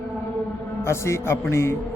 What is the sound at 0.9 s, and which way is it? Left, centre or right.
Speech, left.